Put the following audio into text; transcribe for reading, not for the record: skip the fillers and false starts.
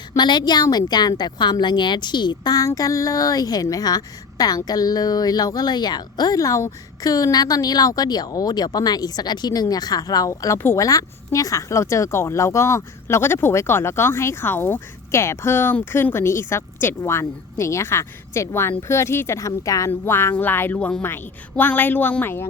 เมล็ดยาวเหมือนกันแต่ความละแงะถี่ต่างกันเลยเห็นไหมคะต่างกันเลยเราก็เลยอยากเอ้ยเราคือณตอนนี้เราก็เดี๋ยวประมาณอีกสักอาทิตย์หนึ่งเนี่ยค่ะเราผูกไว้ละเนี่ยค่ะเราเจอก่อนเราก็จะผูกไว้ก่อนแล้วก็ให้เขาแก่เพิ่มขึ้นกว่านี้อีกสัก7วันอย่างเงี้ยค่ะ7วันเพื่อที่จะทำการวางลายรวงใหม่ วางลายรวงใหม่